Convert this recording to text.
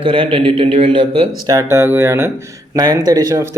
അറിയാം, 2020 World Cup start ആകുകയാണ്. 9th edition of the